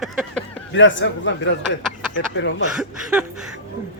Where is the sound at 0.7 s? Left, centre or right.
Left.